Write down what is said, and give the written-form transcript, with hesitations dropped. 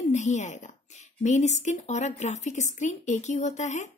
नहीं आएगा। Main screen और ग्राफिक स्क्रीन एक ही होता है।